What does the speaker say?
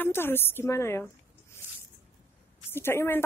Kamu tuh harus gimana ya? Setidaknya mental.